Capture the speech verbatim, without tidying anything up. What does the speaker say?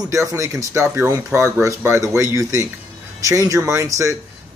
Definitely can stop your own progress by the way you think. Change your mindset.